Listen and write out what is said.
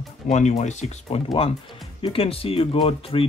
One UI 6.1. You can see you got three